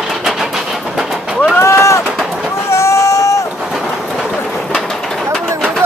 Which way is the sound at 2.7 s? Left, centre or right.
Left.